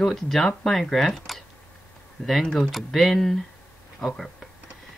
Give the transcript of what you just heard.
Go to dump Minecraft, then go to bin, oh crap.